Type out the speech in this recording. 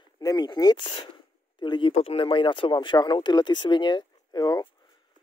Nemít nic, ty lidi potom nemají na co vám šáhnout, tyhle ty svině, jo.